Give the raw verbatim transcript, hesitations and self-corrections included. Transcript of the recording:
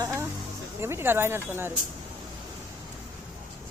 எங்கள் வீட்டுக்காரர் வாங்கிட்டு வர சொன்னார்.